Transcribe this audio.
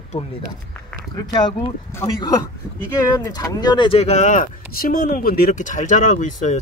봅니다. 그렇게 하고 이게 회원님 작년에 제가 심어놓은 건데 이렇게 잘 자라고 있어요.